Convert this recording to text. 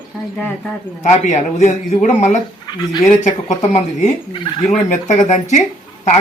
తాపియాలి. ఉదయం ఇది కూడా మళ్ళీ ఇది వేరే చెక్క కొత్త మంది ఇది. దీన్ని కూడా మెత్తగా దంచి.